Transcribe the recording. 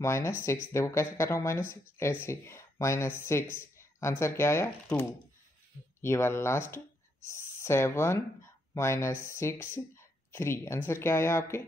-6, देखो कैसे कर रहा हूँ, -6 ऐसे, -6, आंसर क्या आया 2। ये वाला last 7 -6 3, answer क्या आया आपके?